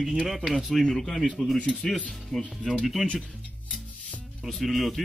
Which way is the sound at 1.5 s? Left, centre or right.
Left.